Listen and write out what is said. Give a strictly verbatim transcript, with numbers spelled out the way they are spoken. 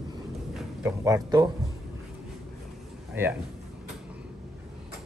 Itong kwarto. Ayan.